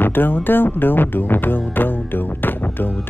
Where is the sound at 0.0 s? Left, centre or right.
Left.